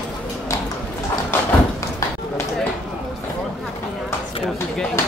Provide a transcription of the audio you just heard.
Horse is getting.